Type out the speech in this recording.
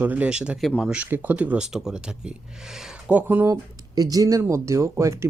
শরীরে এসে থাকে, মানুষকে ক্ষতিগ্রস্ত করে থাকে। কখনো এই জিনের মধ্যেও কয়েকটি